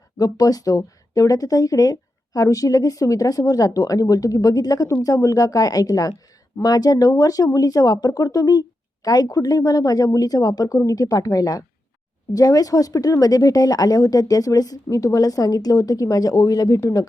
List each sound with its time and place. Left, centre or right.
0.2 s speech: left